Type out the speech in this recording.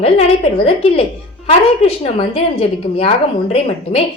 நடைபெறுவதற்கில்லை. ஹரே கிருஷ்ண மந்திரம் ஜபிக்கும் யாகம் ஒன்றை மட்டுமே.